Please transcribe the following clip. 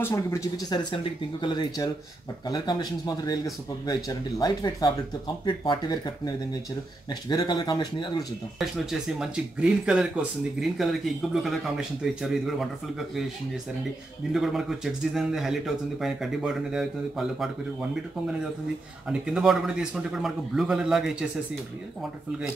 మనకి ఇప్పుడు చూపించే సారీస్ కంటే పింక్ కలర్ ఇచ్చారు. But colour combinations మాత్రం రియల్ గా సూపర్ గా ఇచ్చారండి. Light weight fabric తో complete party wear కట్టుకునే విధంగా ఇచ్చారు. నెక్స్ట్ వేరే కలర్ కాంబినేషన్ అది కూడా చూద్దాం. నెక్స్ట్ వచ్చేసి మంచి గ్రీన్ కలర్ కి వస్తుంది. గ్రీన్ కలర్ కి ఇంకు blue colour combination తో ఇచ్చారు. ఇది కూడా వండర్ఫుల్ గా క్రియేషన్ చేశారండి. దీంట్లో కూడా మనకు checks design highlight అవుతుంది. పైన కడ్డీ బార్డర్ అనేది అవుతుంది. పళ్ళు పాటు 1 మీటర్ కొంగు అనేది అవుతుంది. అండ్ కింద బార్డర్ కూడా తీసుకుంటే కూడా మనకు బ్లూ కలర్ లాగా ఇచ్చేసేసి రియల్ గా వండర్ఫుల్ గా.